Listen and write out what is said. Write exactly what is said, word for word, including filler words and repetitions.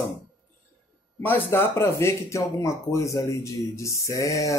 Mas dá para ver que tem alguma coisa ali de, de céu.